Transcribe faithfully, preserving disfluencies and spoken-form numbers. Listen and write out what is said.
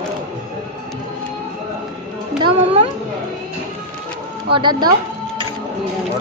দাও মাম্মা, অর্ডার দাও।